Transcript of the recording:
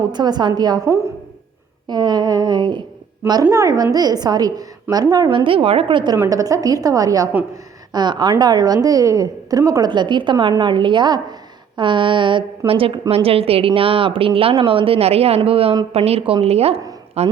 உற்சவ சாந்தியாகும். மறுநாள் வந்து வாழைக்குளத்தூர் மண்டபத்தில் தீர்த்தவாரியாகும். ஆண்டாள் வந்து திருமக்குளத்தில் தீர்த்தமாடினாள் இல்லையா, மஞ்சள் மஞ்சள் தேடினா அப்படின்லாம் நம்ம வந்து நிறைய அனுபவம் பண்ணியிருக்கோம் இல்லையா.